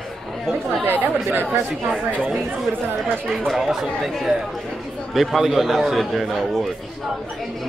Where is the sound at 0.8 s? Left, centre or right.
Right.